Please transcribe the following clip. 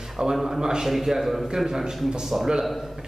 أو أنواع الشركات، ولا ما نتكلمش عن بشكل مفصل، لا لا.